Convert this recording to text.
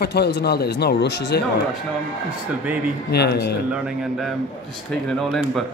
For titles and all that, there's no rush, is it? No rush, no, I'm still baby. I'm still learning and just taking it all in. But